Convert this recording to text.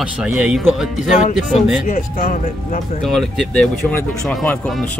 I say, yeah, you've got. Is there a dip on there? Yeah, it's garlic, lovely. Garlic dip there, which it looks like I've got on the side.